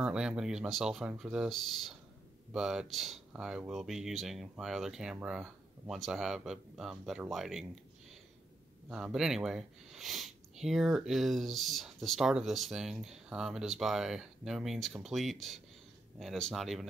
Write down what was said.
Currently, I'm going to use my cell phone for this, but I will be using my other camera once I have a better lighting. But anyway, here is the start of this thing. It is by no means complete, and it's not even